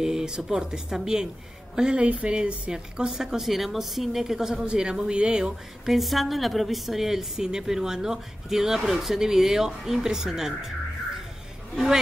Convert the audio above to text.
Soportes también. ¿Cuál es la diferencia? ¿Qué cosa consideramos cine? ¿Qué cosa consideramos video? Pensando en la propia historia del cine peruano, que tiene una producción de video impresionante.